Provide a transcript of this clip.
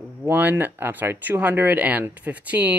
215.